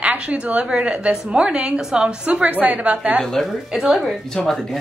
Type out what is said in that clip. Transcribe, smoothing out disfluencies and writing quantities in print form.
Actually delivered this morning, so I'm super excited about that. It delivered? It delivered. You talking about the